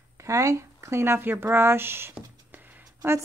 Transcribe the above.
Okay, clean off your brush. Let's